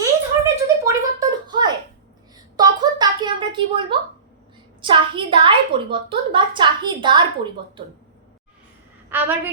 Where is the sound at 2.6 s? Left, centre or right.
Centre.